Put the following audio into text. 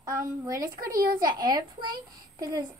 We're just going to use an airplane because